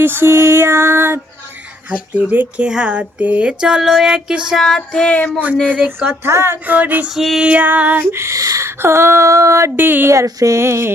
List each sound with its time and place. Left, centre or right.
0.0 s music: right
1.9 s speech: centre
2.6 s a sound: centre
4.6 s female singing: centre
5.6 s speech: centre
6.2 s music: right
6.7 s speech: right
7.1 s music: centre
7.4 s speech: right
8.1 s a sound: right
9.7 s speech: right
10.1 s a sound: right